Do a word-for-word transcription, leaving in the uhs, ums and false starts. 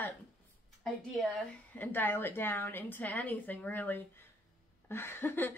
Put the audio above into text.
Idea and dial it down into anything really.